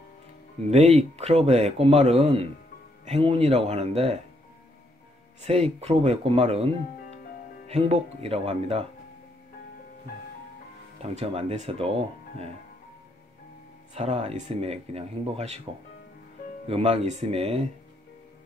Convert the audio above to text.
네잎 클로버의 꽃말은 행운이라고 하는데 세잎 클로버의 꽃말은 행복이라고 합니다. 당첨 안 됐어도 살아 있음에 그냥 행복하시고 음악 있음에.